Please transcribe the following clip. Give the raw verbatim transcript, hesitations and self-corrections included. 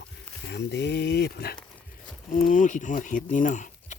งามเด้พุ่นนะ โอ้คิดฮอดเห็ดนี่เนาะ